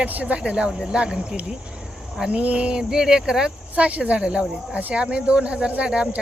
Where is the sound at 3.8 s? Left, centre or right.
Right.